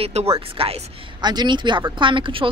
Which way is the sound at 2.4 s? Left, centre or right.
Right.